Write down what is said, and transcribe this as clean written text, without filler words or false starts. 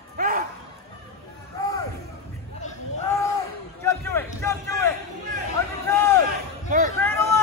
Jump to it! Jump to it! On your toes! Cradle.